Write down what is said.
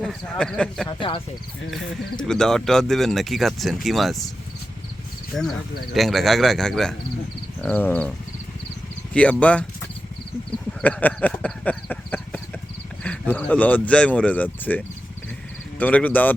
সাথে আছে। একটু দাওয়াত টাওয়াত দেবেন না? কি খাচ্ছেন? কি মাছ? ট্যাংরা, ঘাগরা ঘাগরা। ও কি আব্বা, লজ্জায় মরে যাচ্ছে। তোমরা একটু দাওয়াত।